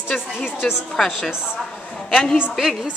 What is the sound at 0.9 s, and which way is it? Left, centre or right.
Speech, centre.